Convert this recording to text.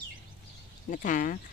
นะคะ